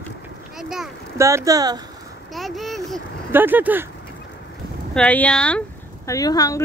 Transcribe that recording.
Dada. Dada. Dada. Dada. Ryan, are you hungry?